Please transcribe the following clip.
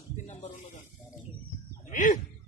3 নম্বর।